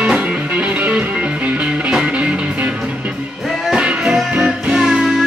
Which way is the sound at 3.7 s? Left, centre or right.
Centre.